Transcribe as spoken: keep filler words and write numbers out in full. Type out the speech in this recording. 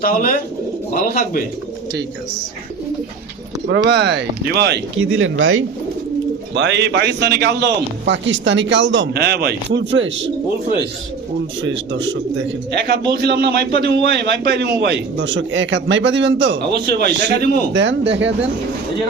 তাহলে ভালো থাকবে। ঠিক আছে বড় ভাই। জি ভাই। কি দিলেন ভাই? ভাই, পাকিস্তানি কালদম। পাকিস্তানি কালদম। হ্যাঁ ভাই। Full fresh? Full fresh. Full fresh দর্শক দেখেন। এক হাত বলছিলাম না, মাইপা দিমু ভাই, মাইপাই দিমু ভাই। দর্শক, এক হাত মাইপা দিবেন তো? অবশ্যই ভাই, দেখা দিমু। দেন, দেখা দেন। এই যে।